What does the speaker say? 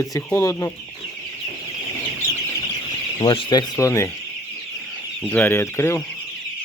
Холодно. Бачите, як слони. Двері відкрив.